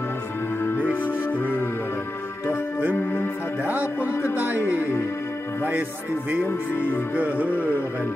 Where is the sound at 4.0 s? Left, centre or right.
Left.